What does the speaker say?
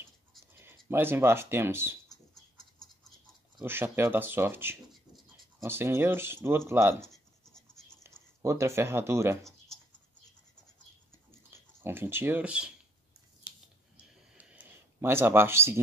Mais embaixo temos o chapéu da sorte com 100 euros. Do outro lado, outra ferradura com 20 euros. Mais abaixo, seguindo.